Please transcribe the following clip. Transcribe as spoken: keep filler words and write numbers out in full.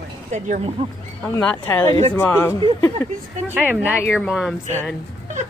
Said your mom. I'm not Tyler's mom. I am not your mom, son.